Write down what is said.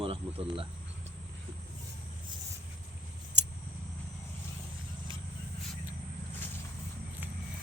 Warahmatullah.